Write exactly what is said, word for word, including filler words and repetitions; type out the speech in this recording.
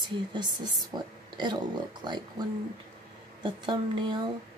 See, this is what it'll look like when the thumbnail.